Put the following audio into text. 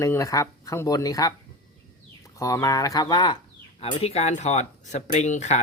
หนึ่งนะครับ ข้างบนนี้ครับ ขอมานะครับว่าวิธีการถอดสปริงขา